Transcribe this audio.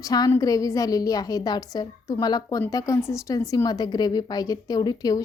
छान ग्रेव्ही झालेली आहे दाटसर. तुम्हाला कोणत्या कन्सिस्टन्सीमध्ये ग्रेव्ही पाहिजे तेवढी ठेवू.